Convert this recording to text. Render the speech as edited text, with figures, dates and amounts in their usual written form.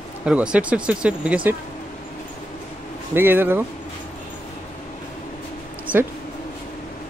रुको, sit sit sit sit, बिगे seat, बिगे इधर देखो, सिट।